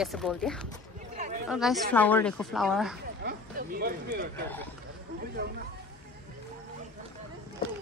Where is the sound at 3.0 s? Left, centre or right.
Right.